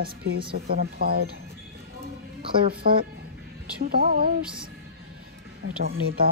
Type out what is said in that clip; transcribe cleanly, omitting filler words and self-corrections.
Piece with an applied clear foot, $2. I don't need that.